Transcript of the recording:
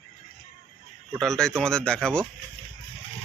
টোটালটাই তোমাদের দেখাবো।